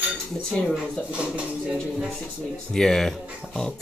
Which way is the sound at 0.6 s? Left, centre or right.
Centre.